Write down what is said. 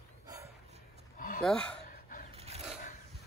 Yeah.